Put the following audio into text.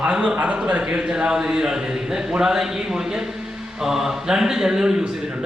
അങ്ങ് അകത്ത് വരെ കയറി ചെല്ലാവുന്ന രീതിയിലാണ് ചെയ്തിരിക്കുന്നത്. കൂടാതെ ഈ മുറിക്ക് രണ്ട് ജനലുകൾ യൂസ് ചെയ്തിട്ടുണ്ട്.